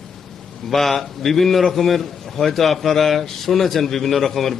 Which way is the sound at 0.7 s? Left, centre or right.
Centre.